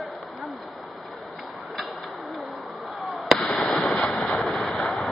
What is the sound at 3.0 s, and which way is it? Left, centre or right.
Fireworks, centre.